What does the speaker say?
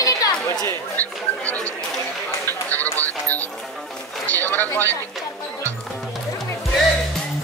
Camera quality.